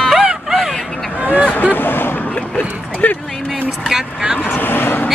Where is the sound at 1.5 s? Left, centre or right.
Left.